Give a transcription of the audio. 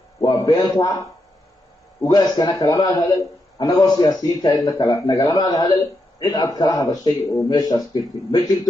Waa beenta. Ugaaskana kalamaad hadal, annagoo siyaasiyiinta idna kala nagalamaad hadal. Cid aad kala hadashay oo meeshaas jirtay ma jirto.